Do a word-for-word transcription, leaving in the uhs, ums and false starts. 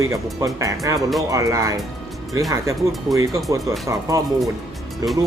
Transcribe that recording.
ยกับบุคคลแปลกหน้าบนโลกออนไลน์ หรือหากจะพูดคุยก็ควรตรวจสอบข้อมูล หรือรูป